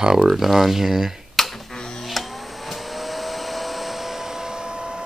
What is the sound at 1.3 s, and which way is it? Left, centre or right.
Finger snapping, centre.